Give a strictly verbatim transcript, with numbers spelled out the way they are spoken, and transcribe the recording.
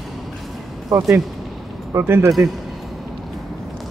Fourteen, fourteen, thirteen.